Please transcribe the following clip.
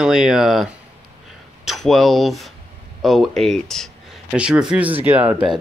Only 12:08, and she refuses to get out of bed.